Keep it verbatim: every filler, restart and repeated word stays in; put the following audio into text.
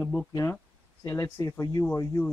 The book, you know, say let's say for you or you.